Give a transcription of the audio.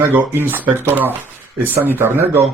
Inspektora Sanitarnego.